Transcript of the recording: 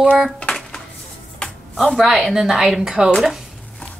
All right, and then the item code.